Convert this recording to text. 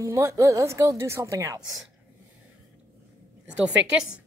Let's go do something else. Let's do a fake kiss.